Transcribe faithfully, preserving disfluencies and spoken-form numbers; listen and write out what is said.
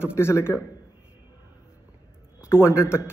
Fifty से लेकर two hundred तक।